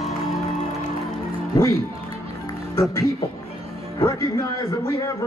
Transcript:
We, the people, recognize that we have